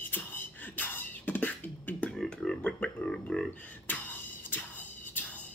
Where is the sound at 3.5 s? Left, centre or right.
Left.